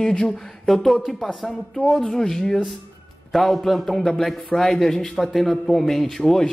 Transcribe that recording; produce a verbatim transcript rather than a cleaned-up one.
Eu tô aqui passando todos os dias, tá? O plantão da Black Friday, a gente tá tendo atualmente, hoje,